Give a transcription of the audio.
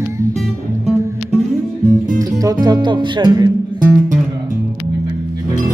To w przerwie.